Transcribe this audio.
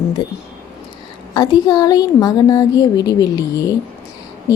அதிகாலையின் மகனாகிய விடிவெள்ளியே, நீ.